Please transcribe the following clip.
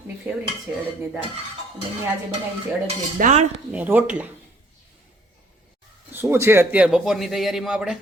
ની ફેવરિટ છે અડદની દાળ, અને મેં આજે બનાવી છે અડદની દાળ ને રોટલા. શું છે અત્યારે બપોરની તૈયારીમાં આપણે?